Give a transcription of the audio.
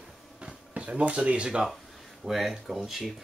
So most of these I got were going cheap.